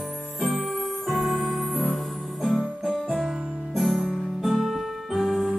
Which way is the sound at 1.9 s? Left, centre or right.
Centre.